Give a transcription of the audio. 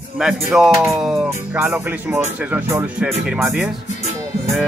Να ευχηθώ καλό κλείσιμο της σεζόν σε όλους τους επιχειρηματίες.